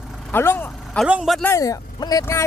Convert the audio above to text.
เอาลง เอาลงเบิดเลยเนี่ย มันเฮ็ดง่าย